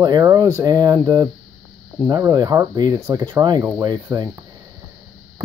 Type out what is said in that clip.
Arrows and not really a heartbeat, it's like a triangle wave thing.